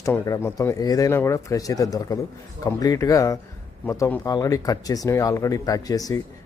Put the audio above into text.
ఇక్కడ మొత్తం ఏదైనా కూడా ఫ్రెష్ అయితే దొరకదు. కంప్లీట్గా మొత్తం ఆల్రెడీ కట్ చేసినవి, ఆల్రెడీ ప్యాక్ చేసి.